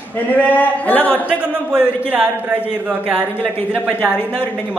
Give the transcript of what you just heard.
Anyway, അല്ലാതെ ഒറ്റക്കൊന്നും പോയി ഒരിക്കലും ആരും ട്രൈ ചെയ്യരുത്. ഓക്കെ, ആരെങ്കിലൊക്കെ ഇതിനെപ്പറ്റി അറിയുന്നവരുണ്ടെങ്കിൽ.